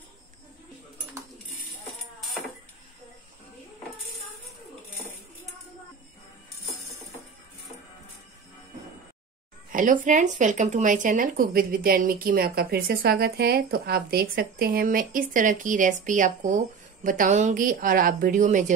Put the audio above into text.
Hello friends, welcome to my channel cook with Vidya and Mickey में आपका फिर से स्वागत है। तो आप देख सकते हैं मैं इस तरह की रेसिपी आपको बताऊंगी और आप वीडियो में।